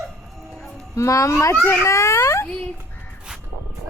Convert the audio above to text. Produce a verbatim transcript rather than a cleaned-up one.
মাম্মা সোনা।